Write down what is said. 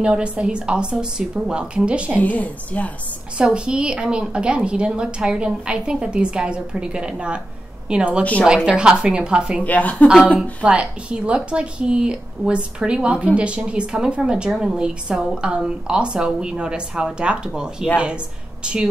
Notice that he's also super well conditioned. He is, yes. So he, I mean, again, he didn't look tired, and I think that these guys are pretty good at not, you know, looking like they're huffing and puffing. Yeah. But he looked like he was pretty well conditioned. He's coming from a German league, so also we notice how adaptable he is to